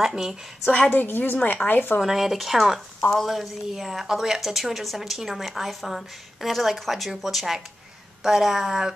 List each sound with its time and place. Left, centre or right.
0.0 s speech: centre
0.9 s a woman's voice: left
2.0 s a woman's voice: centre